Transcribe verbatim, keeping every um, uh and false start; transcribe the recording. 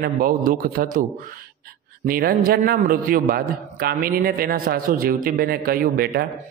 બહુ દુઃખ થતું. નિરંજનના મૃત્યુ બાદ કામિનીને તેના સાસુ જીવતીબેને કહ્યું, બેટા.